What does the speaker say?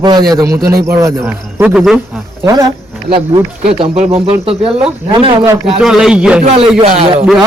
પડવા દે તો હું તો નહીં પડવા દઉં. શું કીધું? હો ને? એટલે બૂટ કે ચંપલ બંપલ તો પહેર લો. ના ના, હવે કૂતરો લઈ ગયો. કૂતરો લઈ ગયો હારો. બે.